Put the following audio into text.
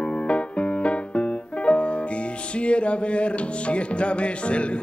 Quisiera ver si esta vez el